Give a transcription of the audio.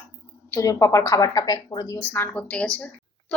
তোজোর পাপার খাবারটা প্যাক করে দিও, স্নান করতে গেছে। তো।